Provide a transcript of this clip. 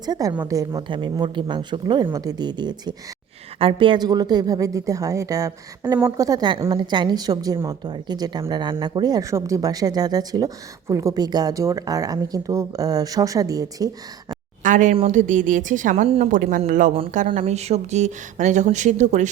তার মধ্যে এর মধ্যে আমি মুরগির মাংসগুলো এর মধ্যে দিয়ে দিয়েছি। আর পেঁয়াজগুলো তো এভাবে দিতে হয়, এটা মানে মোট কথা মানে চাইনিজ সবজির মতো আর কি, যেটা আমরা রান্না করি। আর সবজি বাসায় যা যা ছিল, ফুলকপি, গাজর, আর আমি কিন্তু শসা দিয়েছি। আর এর মধ্যে দিয়ে দিয়েছি সামান্য পরিমাণ লবণ, কারণ আমি সবজি মানে যখন সিদ্ধ করি।